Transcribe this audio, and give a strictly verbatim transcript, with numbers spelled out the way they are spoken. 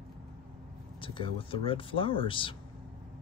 to go with the red flowers.